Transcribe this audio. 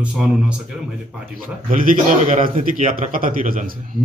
सहनु नसकेर मैले पार्टीबाट। भोलिदेखि तपाईँको राजनीतिक यात्रा कतातिर जान्छ?